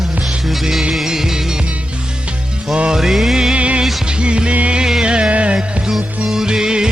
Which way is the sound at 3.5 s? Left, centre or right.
Right.